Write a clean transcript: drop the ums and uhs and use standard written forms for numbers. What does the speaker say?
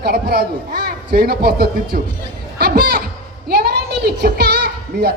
కడప రాదు, చైనా వస్తా తెచ్చు. అబ్బా, ఎవరండి ఈ చుక్క? మీ.